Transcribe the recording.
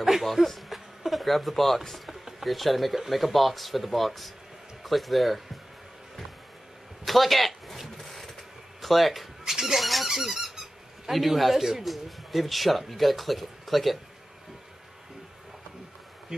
The box. Grab the box. You're trying to make a box for the box. Click there. Click it! Click. You don't have to. You do have to. Yes, you do. David, shut up. You gotta click it. Click it.